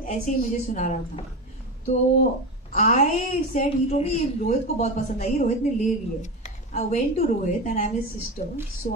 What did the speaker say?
ऐसे ही मुझे सुना रहा था। तो I said, he told me Rohit को बहुत पसंद आई, रोहित ने ले लिए। I went to Rohit and I am his sister, so.